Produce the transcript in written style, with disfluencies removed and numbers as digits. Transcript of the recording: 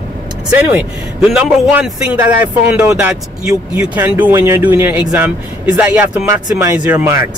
So anyway, the number one thing that I found out that you can do when you're doing your exam is that you have to maximize your marks.